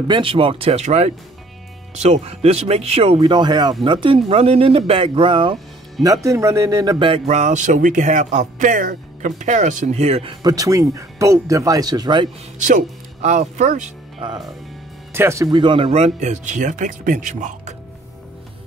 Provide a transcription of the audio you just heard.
Benchmark test, right? So let's make sure we don't have nothing running in the background, nothing running in the background, so we can have a fair comparison here between both devices, right? So our first test that we're going to run is GFX Benchmark.